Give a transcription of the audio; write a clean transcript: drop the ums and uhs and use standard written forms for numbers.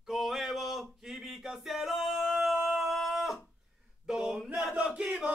声を響かせろ。どんな時も。